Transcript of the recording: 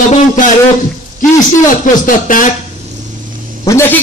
A bankárok ki is nyilatkoztatták, hogy nekik